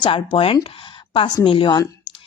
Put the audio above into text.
4.5 million.